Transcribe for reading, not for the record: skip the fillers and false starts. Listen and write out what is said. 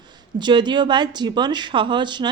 যদিও বা জীবন সহজ নয়।